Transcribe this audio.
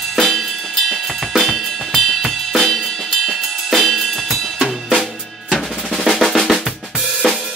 (no speech)